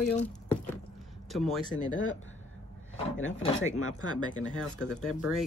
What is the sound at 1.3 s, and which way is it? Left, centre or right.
Speech, centre.